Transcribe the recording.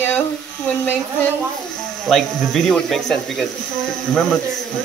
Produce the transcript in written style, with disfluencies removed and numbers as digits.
Wouldn't make sense. Like, the video would make sense because remember.